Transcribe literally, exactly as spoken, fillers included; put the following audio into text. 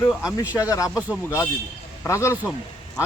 అమిత్ షా గారు అబ్బ సొమ్ము కాదు, ఇది ప్రజల సొమ్ము.